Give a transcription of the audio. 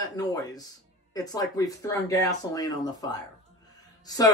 Noise, it's like we've thrown gasoline on the fire. So.